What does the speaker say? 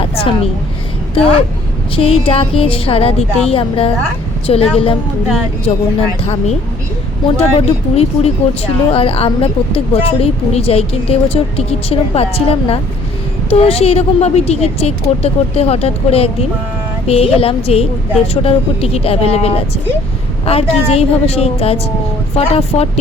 বাচ্চা মেয়ে। তো সেই ডাকে সাড়া দিতেই আমরা চলে গেলাম পুরী জগন্নাথ ধামে। মনটা বড্ড পুরী পুরী করছিল, আর আমরা প্রত্যেক বছরেই পুরী যাই, কিন্তু এবছর টিকিট সেরকম পাচ্ছিলাম না। তো সেই রকমভাবেই টিকিট চেক করতে করতে হঠাৎ করে একদিন পেয়ে গেলাম যে 150টার উপর টিকিট অ্যাভেলেবেল আছে। আর কি, যেইভাবে সেই কাজ, ফটাফট।